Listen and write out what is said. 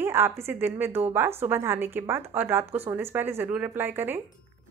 आप इसे दिन में 2 बार, सुबह नहाने के बाद और रात को सोने से पहले ज़रूर अप्लाई करें।